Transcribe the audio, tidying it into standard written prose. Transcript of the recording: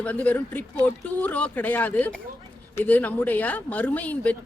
வந்து வெறும் ட்ரிப்போ டூரோ கிடையாது. இது நம்முடைய மறுமையின் வெற்றி.